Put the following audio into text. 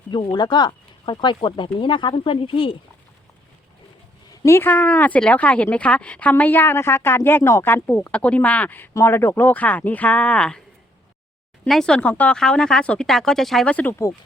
อยู่แล้วก็ค่อยๆกดแบบนี้นะคะ เพื่อนๆพี่ๆนี่ค่ะ เสร็จแล้วค่ะเห็นไหมคะทำไม่ยากนะคะ การแยกหน่อการปลูกอโกนิมามรดกโลกค่ะนี่ค่ะ ในส่วนของตอเขานะคะโสพิตาก็จะใช้วัสดุปลูก